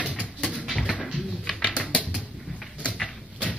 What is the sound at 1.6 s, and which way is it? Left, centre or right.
Typewriter, left.